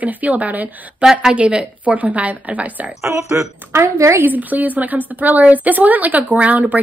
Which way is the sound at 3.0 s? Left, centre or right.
Right.